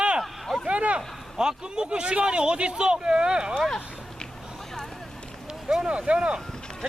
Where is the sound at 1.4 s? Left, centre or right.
Right.